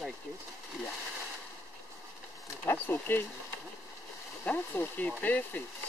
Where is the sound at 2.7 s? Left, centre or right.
Left.